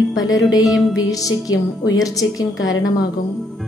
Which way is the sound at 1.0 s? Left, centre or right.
Left.